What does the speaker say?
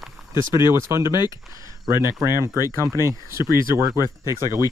This video was fun to make. Redneck Ram, great company, super easy to work with. Takes like a week.